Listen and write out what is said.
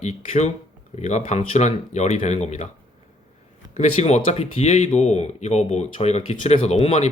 EQ, 여기가 방출한 열이 되는 겁니다. 근데 지금 어차피 DA도 이거 뭐 저희가 기출에서 너무 많이